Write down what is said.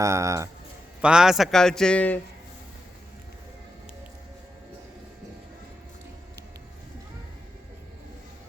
पहा सकाळचे.